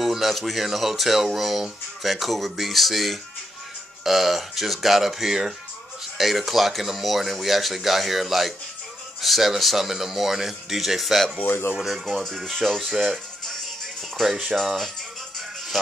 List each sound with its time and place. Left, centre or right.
0.0 s speech: centre
11.3 s speech: left
11.8 s speech: centre
13.0 s music: centre
14.2 s speech: centre
15.7 s speech: centre